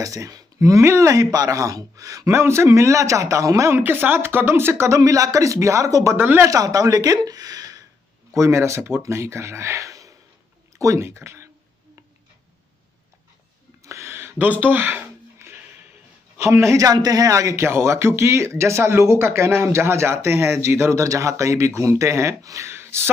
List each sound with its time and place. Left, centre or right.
0.0 s speech: right
2.3 s a man's voice: right
3.8 s a man's voice: right
6.1 s speech: right
6.4 s speech: right
8.4 s a man's voice: right
13.8 s a sound: right
16.4 s a man's voice: right